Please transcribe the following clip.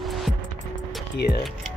here.